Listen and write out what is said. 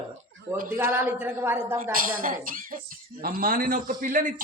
పొద్దుగాల ఇద్దరికి వారిద్దాం దాన్ని. అమ్మా, నేను ఒక పిల్లని.